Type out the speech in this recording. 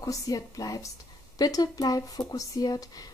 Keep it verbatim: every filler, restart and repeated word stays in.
Fokussiert bleibst. Bitte bleib fokussiert.